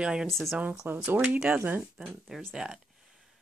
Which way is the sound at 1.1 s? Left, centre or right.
Right.